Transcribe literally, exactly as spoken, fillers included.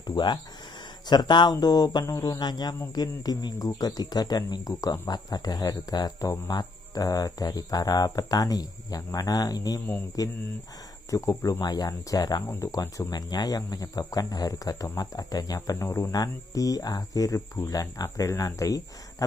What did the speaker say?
Kedua, serta untuk penurunannya mungkin di minggu ketiga dan minggu keempat pada harga tomat eh, dari para petani, yang mana ini mungkin cukup lumayan jarang untuk konsumennya, yang menyebabkan harga tomat adanya penurunan di akhir bulan April nanti.